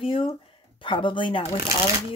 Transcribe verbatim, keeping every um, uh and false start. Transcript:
You, probably not with all of you.